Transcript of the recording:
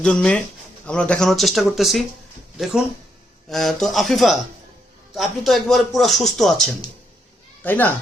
একজন মেয়ে, আমরা দেখানোর চেষ্টা করতেছি, দেখুন। তো আফিফা, তো আপনি তো একবারে পুরো সুস্থ আছেন, তাই না?